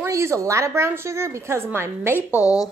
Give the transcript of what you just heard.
I want to use a lot of brown sugar because my maple